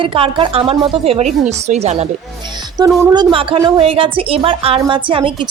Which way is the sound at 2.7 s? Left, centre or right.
Centre.